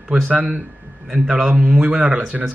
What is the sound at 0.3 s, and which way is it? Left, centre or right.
Speech, right.